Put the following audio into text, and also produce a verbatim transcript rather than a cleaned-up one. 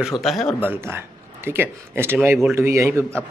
होता है और बनता है, ठीक है। Stand by volt भी यहीं पे आपको।